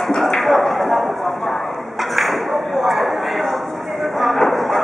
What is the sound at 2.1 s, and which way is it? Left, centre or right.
Ping, centre.